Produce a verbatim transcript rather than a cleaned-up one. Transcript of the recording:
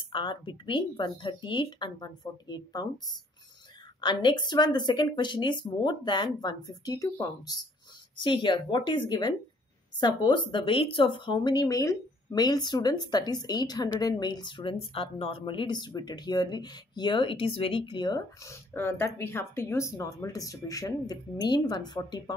Are between one thirty-eight and one forty-eight pounds. And next one, the second question is more than one fifty-two pounds. See here, what is given? Suppose the weights of how many male male students, that is eight hundred and male students are normally distributed. Here, here it is very clear uh, that we have to use normal distribution with mean one forty pounds.